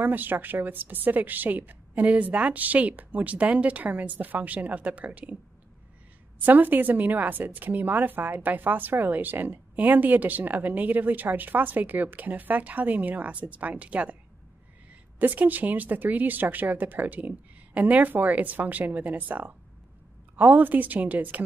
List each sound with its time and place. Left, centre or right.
0.0 s a woman's voice: right
6.4 s a woman's voice: right
15.1 s a woman's voice: right